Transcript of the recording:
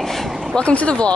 Welcome to the vlog.